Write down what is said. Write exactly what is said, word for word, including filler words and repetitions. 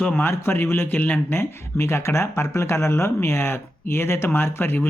So mark for రివ్యూలోకి వెళ్ళిన వెంటనే మీకు అక్కడ పర్పుల్ కలర్లో మీ ఏదైతే mark for review.